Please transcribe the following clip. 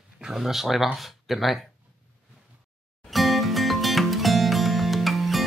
Turn this light off. Good night.